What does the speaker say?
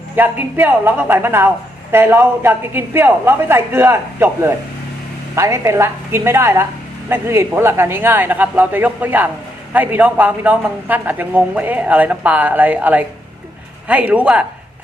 อยากกินเปรี้ยวเราต้องใส่มะนาว แต่เราอยากจะกินเปรี้ยว เราไม่ใส่เกลือจบเลย ไปไม่เป็นละกินไม่ได้ละนั่นคือเหตุผลหลักการง่ายๆนะครับ เราจะยกตัวอย่างให้พี่น้องฟังพี่น้องบางท่านอาจจะงงว่าเอ๊ะอะไรน้ำปลาอะไรอะไร ให้รู้ว่า